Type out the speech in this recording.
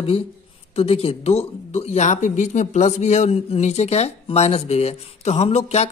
भी। तो देखिए दो यहाँ पे बीच में प्लस भी है और नीचे क्या है, माइनस भी है। तो हम लोग क्या